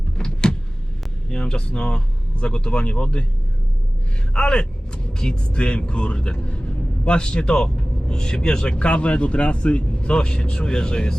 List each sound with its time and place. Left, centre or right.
0.2 s power windows: centre
1.3 s speech: left
4.4 s speech: left